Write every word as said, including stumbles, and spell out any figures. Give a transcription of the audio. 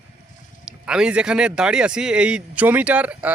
আমি যেখানে দাঁড়িয়ে আছি এই জমিটার।